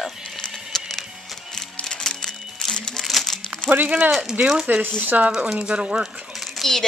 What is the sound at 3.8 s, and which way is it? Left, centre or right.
Speech, right.